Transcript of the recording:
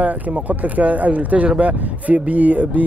كما قلت لك أجل تجربه في.